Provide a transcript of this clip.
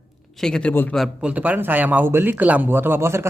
সেই ক্ষেত্রে বলতে পারেন সায়া মাহু বেলি কেলাম্বু, অথবা বসের কাছ।